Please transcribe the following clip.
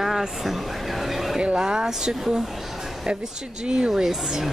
Graça. Elástico. É vestidinho esse.